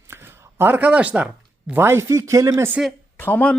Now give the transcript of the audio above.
Arkadaşlar, Wi-Fi kelimesi tamamen